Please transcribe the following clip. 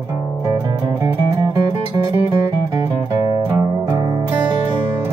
(no speech)